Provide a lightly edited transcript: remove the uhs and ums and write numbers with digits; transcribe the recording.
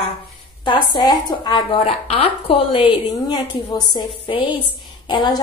Tá certo? Agora, a coleirinha que você fez, ela já